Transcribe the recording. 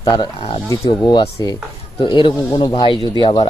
তার দ্বিতীয় বউ আছে। তো এরকম কোনো ভাই যদি আবার